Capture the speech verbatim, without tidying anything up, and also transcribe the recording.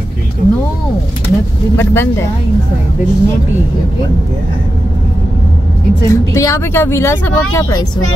No, but बंद है। Inside there is no tea. Okay, it's empty. तो यहाँ पे क्या विला सब का क्या प्राइस होगा?